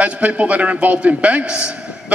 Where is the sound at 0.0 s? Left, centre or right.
Right.